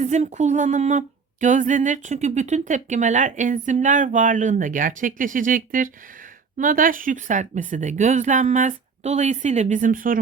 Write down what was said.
Enzim kullanımı gözlenir çünkü bütün tepkimeler enzimler varlığında gerçekleşecektir. NADH yükseltmesi de gözlenmez. Dolayısıyla bizim sorumuz